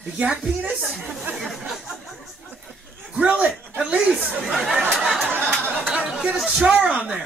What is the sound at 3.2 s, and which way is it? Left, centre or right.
Speech, right.